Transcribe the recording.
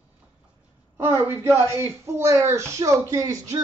All right, we've got a Flair Showcase jersey.